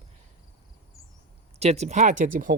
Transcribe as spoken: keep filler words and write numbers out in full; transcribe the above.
เจ็ดสิบห้า เจ็ดสิบหก